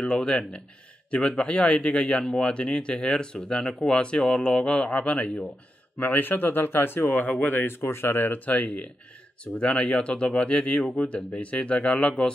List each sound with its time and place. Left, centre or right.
0.0 s a man's voice: centre
5.9 s speech: left
7.7 s speech: left
8.5 s a man's voice: left